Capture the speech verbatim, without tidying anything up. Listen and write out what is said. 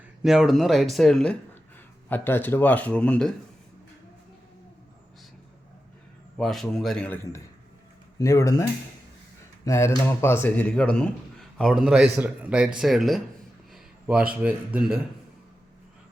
ഇനി അവിടുന്ന് റൈറ്റ് സൈഡിൽ അറ്റാച്ച്ഡ് വാഷ്റൂമുണ്ട്. വാഷ്റൂമും കാര്യങ്ങളൊക്കെ ഉണ്ട്. ഇനി ഇവിടുന്ന് നേരെ നമ്മൾ പാസേജിലേക്ക് കടന്നു. അവിടുന്ന് റൈസ് റൈറ്റ് സൈഡിൽ വാഷ് ഇതുണ്ട്.